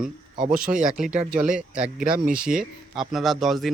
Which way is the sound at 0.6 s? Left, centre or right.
Right.